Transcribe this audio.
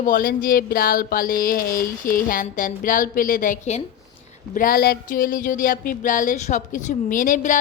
বলেন যে বিড়াল পালে এই সেই হ্যান ত্যান, বিড়াল পেলে দেখেন, বিড়াল অ্যাকচুয়ালি যদি আপনি বিড়ালের সব কিছু মেনে বিড়াল।